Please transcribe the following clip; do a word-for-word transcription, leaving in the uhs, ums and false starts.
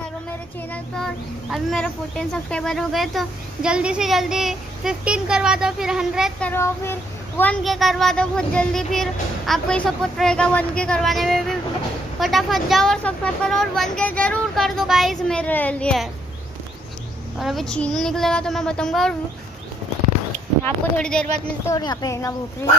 मेरे चैनल पर। और अभी मेरा फोर्टीन सब्सक्राइबर हो गए, तो जल्दी से जल्दी फिफ्टीन करवा दो, फिर हंड्रेड करवाओ, फिर वन के करवा दो बहुत जल्दी। फिर आपको ही सपोर्ट रहेगा वन के करवाने में भी। फटाफट जाओ और सब्सक्राइब करो और वन के ज़रूर कर दो गाइस मेरे लिए। और अभी चीनू निकलेगा तो मैं बताऊंगा, और आपको थोड़ी देर बाद मिलते हैं। और यहाँ पे है ना भूख रही।